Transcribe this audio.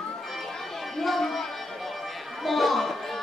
ร่วมมอบ